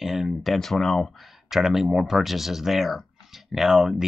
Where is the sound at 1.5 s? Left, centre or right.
Centre.